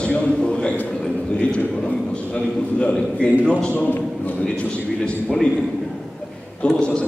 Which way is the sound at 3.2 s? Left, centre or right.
Left.